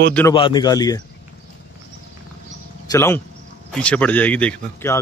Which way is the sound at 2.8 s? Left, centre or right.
Centre.